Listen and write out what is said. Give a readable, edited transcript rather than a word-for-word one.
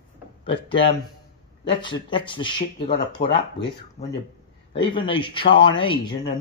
But that's the shit you got to put up with when you, even these Chinese in the